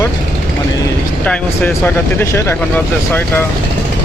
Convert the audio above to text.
মানে টাইম হচ্ছে 6টা 30-এর, এখন বাজে 6টা।